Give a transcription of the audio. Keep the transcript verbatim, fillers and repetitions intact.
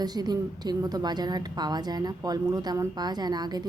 দিন ঠিকমতো বাজার হাট পাওয়া যায় না, ফলমূলও তেমন পাওয়া যায় না। আগের দিন।